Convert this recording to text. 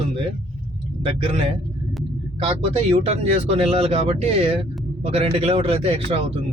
ఉంది దగ్గరనే. కాకపోతే యూటర్న్ చేసుకొని వెళ్ళాలి కాబట్టి ఒక 2 కిలోమీటర్లు అయితే ఎక్స్ట్రా అవుతుంది.